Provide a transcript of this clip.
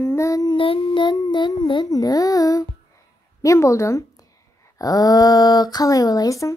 Мен болдым. Қалай ойлайсың?